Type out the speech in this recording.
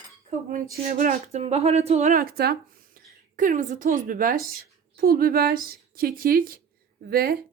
Kabımın içine bıraktım. Baharat olarak da kırmızı toz biber, pul biber, kekik ve